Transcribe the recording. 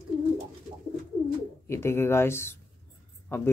ये देखिए गाइस, अभी।